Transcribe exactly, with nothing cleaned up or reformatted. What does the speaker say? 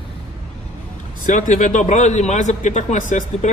Se ela tiver dobrada demais é porque está com excesso de pressão.